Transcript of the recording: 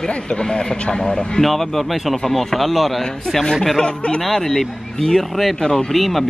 Copyright come facciamo ora? No, vabbè, ormai sono famoso. Allora, stiamo per ordinare le birre, però prima abbiamo